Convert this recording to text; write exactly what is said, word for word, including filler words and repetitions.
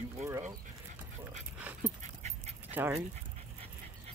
You wore out? What? Darn.